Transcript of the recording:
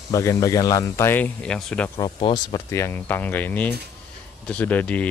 Bagian-bagian lantai yang sudah keropos seperti yang tangga ini itu sudah di